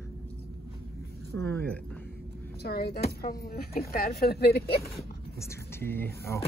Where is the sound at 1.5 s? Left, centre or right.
Centre.